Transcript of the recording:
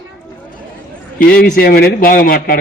ఏ విషయం అనేది బాగా మాట్లాడు.